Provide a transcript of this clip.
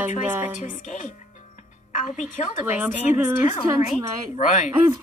Choice but to escape. I'll be killed if I stay in this town, right? Tonight. Right.